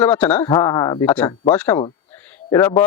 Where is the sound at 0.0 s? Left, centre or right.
Centre.